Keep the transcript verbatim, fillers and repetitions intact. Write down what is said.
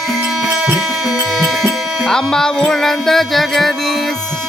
அம்மா உணர்ந்த ஜெகதீஷ்.